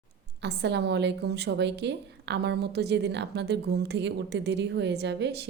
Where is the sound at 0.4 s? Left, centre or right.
Right.